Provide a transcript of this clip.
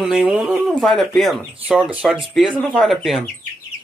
Nenhum, não vale a pena. Só despesa não vale a pena.